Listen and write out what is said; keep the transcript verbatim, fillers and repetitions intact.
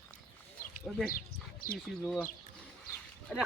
ઓય બે, શું શું જોવો? અલ્યા.